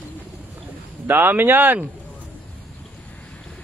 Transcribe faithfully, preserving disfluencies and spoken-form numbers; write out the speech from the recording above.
Dami niyan.